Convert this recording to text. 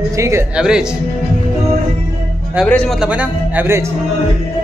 ठीक है, average, average मतलब है ना, एवरेज।